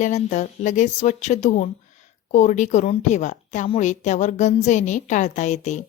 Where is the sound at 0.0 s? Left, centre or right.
Left.